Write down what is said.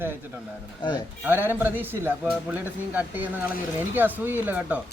അയച്ചിട്ടുണ്ടായിരുന്നു. അവരാരും പ്രതീക്ഷിച്ചില്ല. അപ്പൊ പുള്ളിയുടെ സീൻ കട്ട് ചെയ്യുന്ന കളഞ്ഞിരുന്നു. എനിക്ക് അസൂയയില്ല കേട്ടോ.